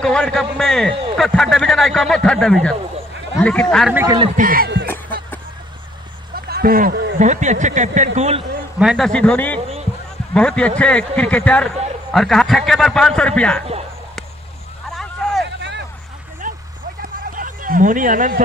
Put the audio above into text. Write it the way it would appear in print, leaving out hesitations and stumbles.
World cup में को third division आई कमो थर्ड डिवीजन, लेकिन आर्मी के लेफ्टिनेंट। तो बहुत ही अच्छे कैप्टन कूल महेंद्र सिंह धोनी, बहुत ही अच्छे क्रिकेटर। और कहा छक्के पर 500 रुपया। मोनी आनंद।